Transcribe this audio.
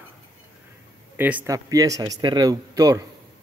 Esta pieza, este reductor.